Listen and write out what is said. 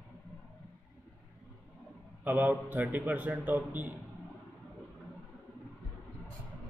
About 30% of the